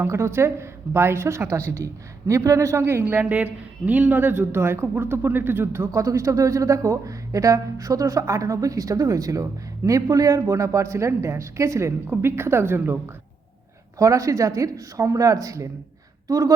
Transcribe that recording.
সংখ্যাটা হচ্ছে 2287টি। নেপোলিয়নের সঙ্গে ইংল্যান্ডের নীল নদের যুদ্ধ হয়, খুব গুরুত্বপূর্ণ একটি যুদ্ধ। কত খ্রিস্টাব্দে হয়েছিল দেখো, এটা 1798 খ্রিস্টাব্দে হয়েছিল। নেপোলিয়ন বোনাপার্ট ছিলেন ড্যাশ, কে ছিলেন? খুব বিখ্যাত একজন লোক, ফরাসি জাতির সম্রাট ছিলেন। তুর্গ।